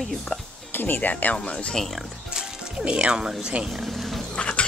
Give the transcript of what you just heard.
You go. Give me that Elmo's hand. Give me Elmo's hand.